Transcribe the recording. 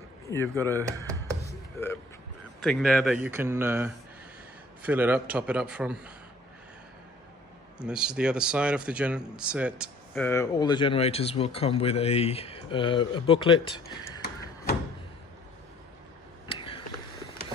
You've got a thing there that you can fill it up, top it up from. And this is the other side of the genset. All the generators will come with a booklet.